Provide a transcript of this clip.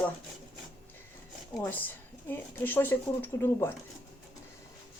Ось. І прийшлося курочку дорубати.